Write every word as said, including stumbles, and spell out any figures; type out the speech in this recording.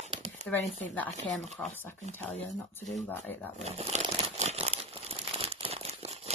If there's anything that I came across, I can tell you not to do that it that way.